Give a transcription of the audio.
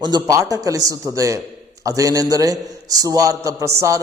ಒಂದು ಪಾಠ ಕಲಿಸುತ್ತದೆ. ಅದೇನೆಂದರೆ, ಸುವಾರ್ಥ ಪ್ರಸಾರ.